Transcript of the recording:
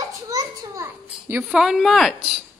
You found March.